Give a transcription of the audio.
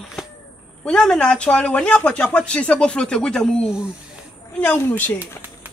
Wonyame na atwɔre w'ani apɔtwe apɔtwe sɛ boflo tegu gya mu wuhuru. Wonya nhunu hwee.